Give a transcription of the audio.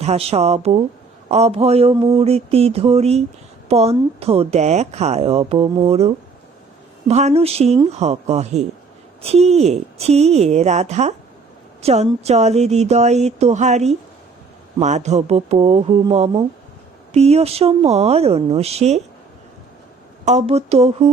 সব অভয় মূর্তি ধরি পন্থ দেখায় অবমোর। ভানুসিংহ কহে, ছিয়ে ছিয়ে রাধা, চঞ্চল হৃদয়ে তোহারি। মাধব পহু মম প্রিয় মরণ সে, অবতহু।